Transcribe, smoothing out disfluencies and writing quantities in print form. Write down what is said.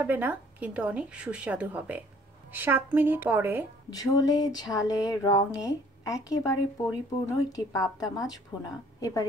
না, কিন্তু অনেক সুস্বাদু হবে। 7 মিনিট পরে ঝোলে ঝালে রঙে একেবারে পরিপূর্ণ একটি পাবদা মাছ ভুনা। এবারে।